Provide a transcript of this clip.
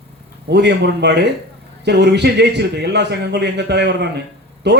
ஊதிய முரண்பாடு. சரி, ஒரு விஷயம் ஜெயிச்சிருது, எல்லா சங்கங்களும் எங்க தலைவர் தானே.